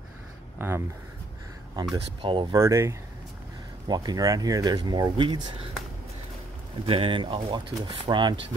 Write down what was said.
On this Paloverde, walking around here, there's more weeds. And then I'll walk to the front.